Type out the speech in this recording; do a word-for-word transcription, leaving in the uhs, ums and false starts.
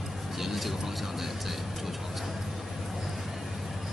沿着这个方向在在做创作。